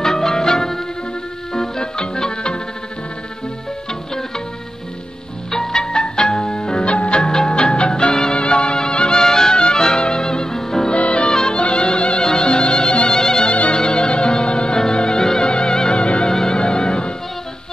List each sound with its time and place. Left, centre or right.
0.0 s music: centre
5.5 s music: centre
6.9 s music: left
7.2 s music: left
10.9 s music: left
11.2 s music: centre
11.5 s music: left
13.2 s music: left
13.5 s music: left
16.3 s music: centre
16.5 s music: left